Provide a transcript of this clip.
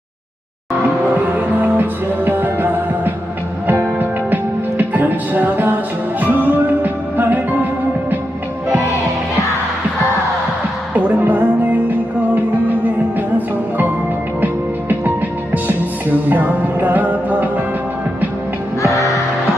눈물이 나오질 않아. 괜찮아진 줄 알고 오랜만에 이 거리에 나선 건 실수였나 봐.